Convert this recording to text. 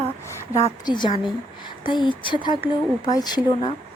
রাত্রি জানে, তাই ইচ্ছে থাকলেও উপায় ছিল না।